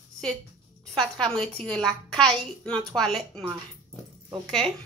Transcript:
Se fatra m retire lakay nan twalèt mwen. Ok.